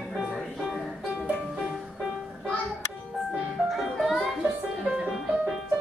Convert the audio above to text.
Just overnight.